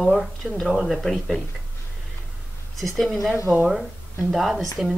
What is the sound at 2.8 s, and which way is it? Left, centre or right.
Speech, centre.